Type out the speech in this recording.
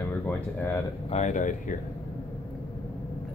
And we're going to add iodide here.